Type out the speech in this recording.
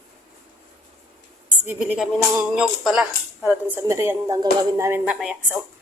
Bibili kami ng nyog pala para dun sa merienda ang gagawin namin mamaya. So,